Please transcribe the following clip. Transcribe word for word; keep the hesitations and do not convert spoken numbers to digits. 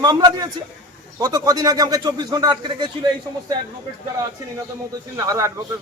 মামলা দিয়েছে। গত কদিন আগে আমাকে চব্বিশ ঘন্টা আটকে রেখেছিল। এই সমস্ত অ্যাডভোকেট যারা আছেন, এনাদের মধ্যে ছিলেন আরো অ্যাডভোকেট।